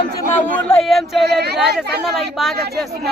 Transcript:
మా ఊర్లో ఏం చేయలేదు, రాజేష్ అన్న బాగా చేస్తున్నారు.